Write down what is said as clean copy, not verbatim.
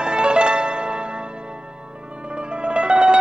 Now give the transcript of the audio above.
(no speech)